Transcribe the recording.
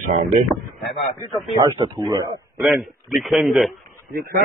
Sande. Ašta thura. Len, dikhen de.